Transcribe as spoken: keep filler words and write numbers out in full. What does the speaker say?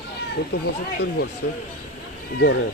সত্তর পঁচাত্তর পড়ছে গড়ে।